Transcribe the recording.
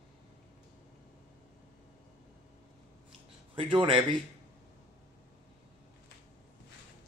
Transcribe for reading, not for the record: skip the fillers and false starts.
What are you doing, Abby?